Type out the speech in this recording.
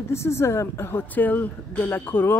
This is a Hotel de la Couronne.